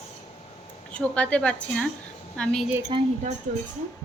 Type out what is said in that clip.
শোকাতে পারছি না। আমি এই যে এখানে হিটার চলছে।